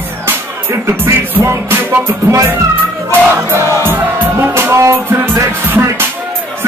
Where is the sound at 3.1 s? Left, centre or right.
Right.